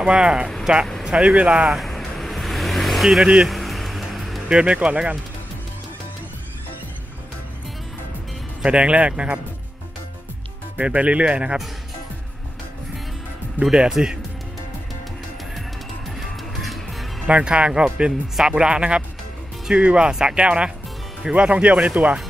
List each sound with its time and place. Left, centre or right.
0.0 s speech: centre
1.0 s a sound: centre
1.3 s speech: right
1.7 s vehicle: centre
3.4 s music: centre
4.5 s speech: right
8.6 s speech: right
10.8 s speech: right
13.6 s speech: centre
16.2 s music: centre
17.3 s speech: right